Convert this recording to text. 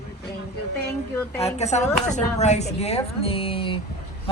Thank you, thank you, thank you. At kasama po na surprise Salamat sa gift ni